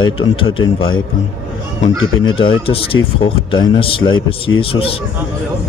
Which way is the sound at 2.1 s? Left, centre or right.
Left.